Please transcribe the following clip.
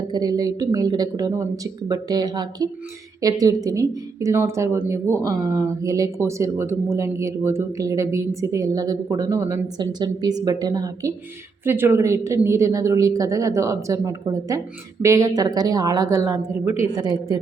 ತರಕಾರಿ ಎಲ್ಲ ಇಟ್ಟು ಮೇಲ್ಗಡೆ ಕೂಡ ಒಂದು ಚಿಕ್ಕ ಬಟ್ಟೆ ಹಾಕಿ ಎತ್ತಿಡ್ತೀನಿ. ಇಲ್ಲಿ ನೋಡ್ತಾ ಇರ್ಬೋದು ನೀವು, ಎಲೆಕೋಸು ಇರ್ಬೋದು, ಮೂಲಂಗಿ ಇರ್ಬೋದು, ಕೆಳಗಡೆ ಬೀನ್ಸ್ ಇದೆ, ಎಲ್ಲದಕ್ಕೂ ಕೂಡ ಒಂದೊಂದು ಸಣ್ಣ ಸಣ್ಣ ಪೀಸ್ ಬಟ್ಟೆನ ಹಾಕಿ ಫ್ರಿಜ್ ಒಳಗಡೆ ಇಟ್ಟರೆ ನೀರೇನಾದರೂ ಲೀಕ್ ಆದಾಗ ಅದು ಅಬ್ಸರ್ವ್ ಮಾಡ್ಕೊಳ್ಳುತ್ತೆ, ಬೇಗ ತರಕಾರಿ ಹಾಳಾಗಲ್ಲ ಅಂತ ಹೇಳ್ಬಿಟ್ಟು ಈ ಥರ ಎತ್ತಿಡ್ತೀನಿ.